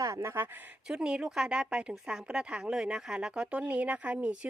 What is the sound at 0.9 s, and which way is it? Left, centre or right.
A woman's voice, centre.